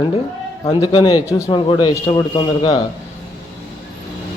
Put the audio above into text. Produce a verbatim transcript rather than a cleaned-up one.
అండి. అందుకనే చూసిన వాళ్ళు కూడా ఇష్టపడి తొందరగా.